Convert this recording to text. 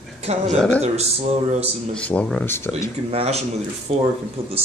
Kind of, but they were slow roasted. Slow roasted. But you can mash them with your fork and put the